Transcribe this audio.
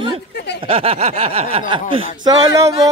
Solo.